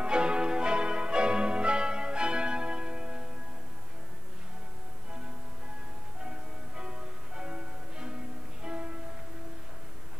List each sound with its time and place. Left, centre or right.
0.0 s music: right
6.2 s music: right